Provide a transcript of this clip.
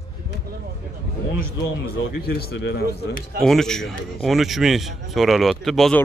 13 deyapmiz, aka, kelishtirib beramiz. 13 ming so'ralyapti. Bozor.